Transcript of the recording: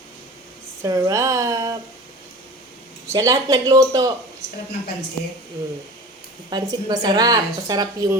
Sarap. Siya lahat nagluto. Sarap ng pansit. Pansit masarap. Masarap yung